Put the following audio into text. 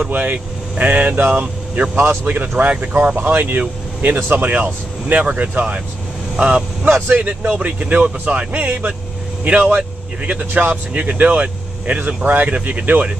Roadway, and you're possibly going to drag the car behind you into somebody else. Never good times. I'm not saying that nobody can do it beside me, but you know what? If you get the chops and you can do it, it isn't bragging if you can do it.